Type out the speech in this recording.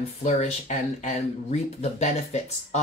Flourish and reap the benefits